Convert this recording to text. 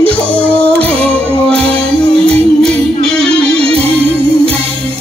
好缘。